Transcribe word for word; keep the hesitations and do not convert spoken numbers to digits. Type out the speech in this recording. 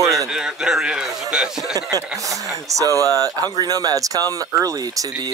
There, there, there is. But So, uh, Hungry Nomads, come early to the